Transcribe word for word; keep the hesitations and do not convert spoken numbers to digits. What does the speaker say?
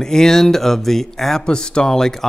End of the apostolic